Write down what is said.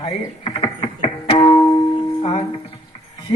आहे.